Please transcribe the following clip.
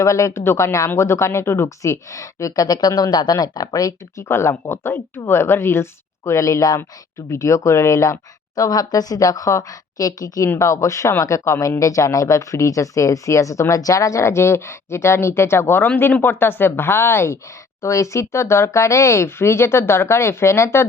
বেলা একটু দোকানে, আমগো দোকানে একটু ঢুকছি, ঢুকা দেখলাম তখন দাদা নাই। তারপরে একটু কি করলাম, কত একটু এবার রিলস করে নিলাম, একটু ভিডিও করে নিলাম। তো ভাবতেছি দেখো কে কী কিনবা অবশ্যই আমাকে কমেন্টে জানাই। বা ফ্রিজ আছে, এসি আছে, তোমরা যারা যারা যেটা নিতে চাও, গরম দিন পড়তাছে ভাই, তো এসির তো দরকারে, ফ্রিজে তো দরকারে, ফ্যানে তো।